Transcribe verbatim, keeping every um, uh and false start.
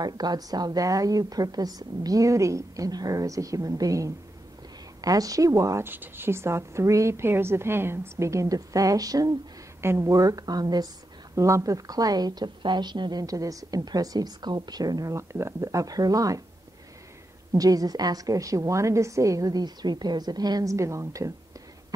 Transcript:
God saw value, purpose, beauty in her as a human being. As she watched, she saw three pairs of hands begin to fashion and work on this lump of clay to fashion it into this impressive sculpture in her, of her life. Jesus asked her if she wanted to see who these three pairs of hands belonged to.